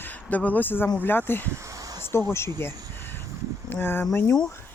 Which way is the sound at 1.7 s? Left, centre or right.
Right.